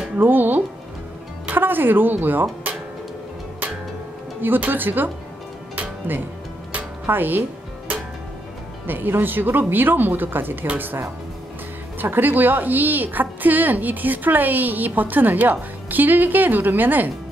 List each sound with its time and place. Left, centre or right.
0.2 s a woman's voice: right
4.4 s a woman's voice: right
8.8 s a woman's voice: right